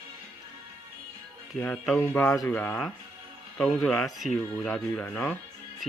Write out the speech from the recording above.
ဒီဟာ3ဘာဆိုတာ3ဆိုတာ C ကိုကိုယ်စားပြုတာနော်။ C။